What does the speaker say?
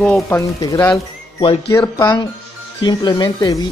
Pan integral, cualquier pan, simplemente